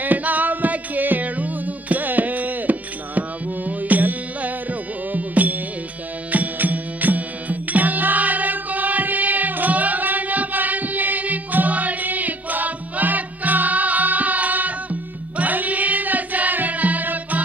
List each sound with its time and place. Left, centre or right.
0.0 s music: right